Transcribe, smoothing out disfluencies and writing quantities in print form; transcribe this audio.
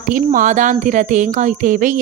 மாதாந்திர தேங்காய் தேவை.